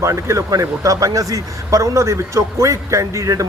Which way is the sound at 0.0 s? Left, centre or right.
Right.